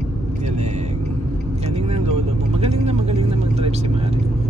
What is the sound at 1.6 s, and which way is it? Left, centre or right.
Vehicle, centre.